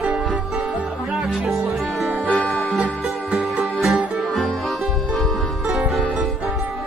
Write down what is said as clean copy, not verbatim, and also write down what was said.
Obnoxiously.